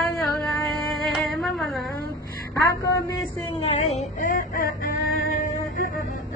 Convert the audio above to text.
Nyoka mama na akomisi ngai.